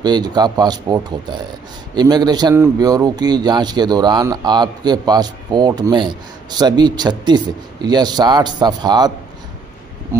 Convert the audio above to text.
Page का passport होता है। इमिग्रेशन ब्यूरो की जांच के दौरान आपके पासपोर्ट में सभी 36 या 60 सफ़हात।